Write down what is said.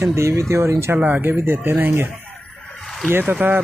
दी हुई थी और इंशाल्लाह आगे भी देते रहेंगे। ये तो था।